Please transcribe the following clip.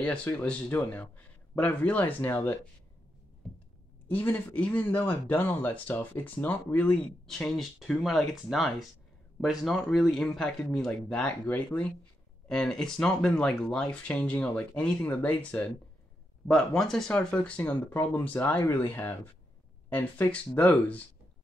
Yeah, sweet, let's just do it now. But I've realized now that even though I've done all that stuff, it's not really changed too much. Like, it's nice, but it's not really impacted me like that greatly. And it's not been like life-changing or like anything that they'd said. But once I started focusing on the problems that I really have and fixed those,